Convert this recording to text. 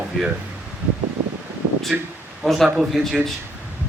Czyli można powiedzieć,